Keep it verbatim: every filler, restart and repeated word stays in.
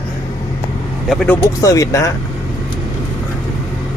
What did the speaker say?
เดี๋ยวไปดู book service นะฮะ